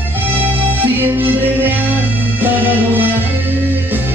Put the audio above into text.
Siempre me han pagado mal.